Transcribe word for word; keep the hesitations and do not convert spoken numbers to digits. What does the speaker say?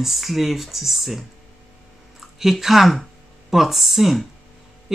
Enslaved to sin. He can't but sin.